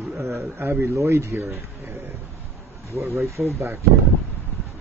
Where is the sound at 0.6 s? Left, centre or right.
Right.